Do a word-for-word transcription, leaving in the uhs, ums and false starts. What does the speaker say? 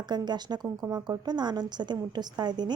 ಅಕ್ಕಂಗೆ ಅರ್ಶಿನ ಕುಂಕುಮ ಕೊಟ್ಟು ನಾನೊಂದು ಸತಿ ಮುಟ್ಟಿಸ್ತಾ ಇದ್ದೀನಿ.